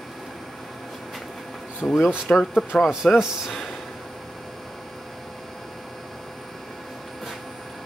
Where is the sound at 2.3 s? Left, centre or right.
Left.